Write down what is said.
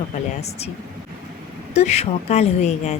সকালে আসছি। তো সকাল হয়ে গেছে।